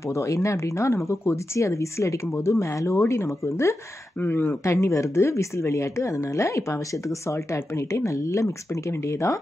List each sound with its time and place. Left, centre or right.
0.1 s speech: left
4.2 s speech: left
4.6 s speech: left